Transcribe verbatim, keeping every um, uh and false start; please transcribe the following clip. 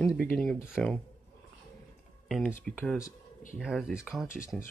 In the beginning of the film, and it's because he has this consciousness.